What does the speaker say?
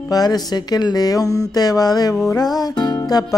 Parece que el león te va a devorar. Tapa.